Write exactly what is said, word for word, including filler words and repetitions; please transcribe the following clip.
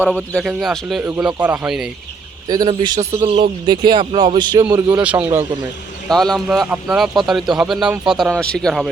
পরবর্তী দেখেন যে আসলে এগুলো করা হয় নাই। তো এই জন্য বিশ্বস্ত লোক দেখে আপনারা অবশ্যই মুরগিগুলো সংগ্রহ করবেন, তাহলে আমরা আপনারা প্রতারিত হবেন না এবং প্রতারণার শিকার হবেন।